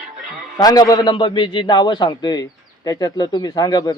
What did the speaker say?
सांगा बरं नंबर, मी जी नावं सांगतोय त्याच्यातलं तुम्ही सांगा बरं.